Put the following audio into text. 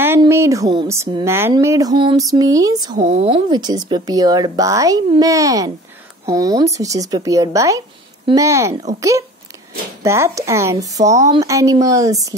Man-made homes. Man-made homes means home which is prepared by man. Homes which is prepared by man. Okay. Pet and farm animals.